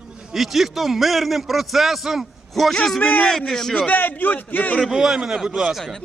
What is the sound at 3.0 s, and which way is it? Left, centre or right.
Speech, left.